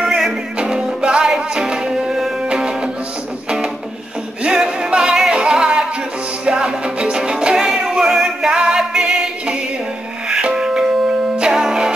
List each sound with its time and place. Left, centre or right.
0.0 s music: centre